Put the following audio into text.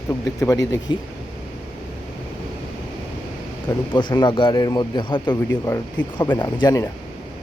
দেখতে পারি দেখি, কারণ উপাসনাগারের মধ্যে হয়তো ভিডিও করা ঠিক হবে না, আমি জানি না।